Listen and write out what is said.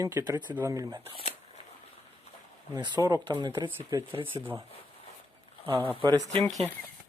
32 мм. Не 40, там, не 35, 32. А перестінки.